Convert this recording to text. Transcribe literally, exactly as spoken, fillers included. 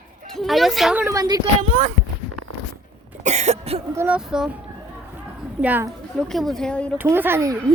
동영상으로 만들 거야, 뭐? 끊었어. 야, 이렇게 보세요. 이렇게. 동산이.